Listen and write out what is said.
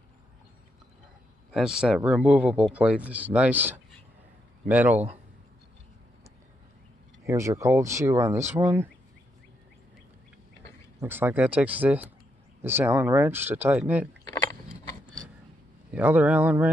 That's that removable plate. This nice metal. Here's your cold shoe on this one. Looks like that takes this Allen wrench to tighten it. The other Allen wrench.